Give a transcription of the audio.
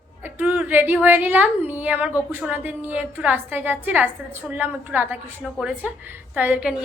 একটু রেডি হয়ে নিলাম, নিয়ে আমার গোপু সোনাদের নিয়ে একটু রাস্তায় যাচ্ছি। রাস্তাতে শুনলাম একটু রাধাকৃষ্ণ করেছে, তাদেরকে নিয়ে।